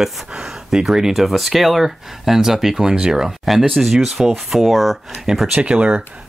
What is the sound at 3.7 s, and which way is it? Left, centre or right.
Speech, centre.